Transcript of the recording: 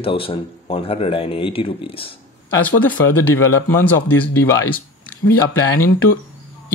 180 rupees. As for the further developments of this device, we are planning to